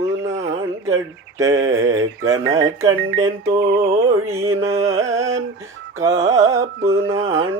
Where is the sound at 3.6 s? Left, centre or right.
Right.